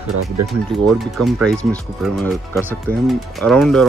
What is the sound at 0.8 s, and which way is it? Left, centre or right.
Speech, centre.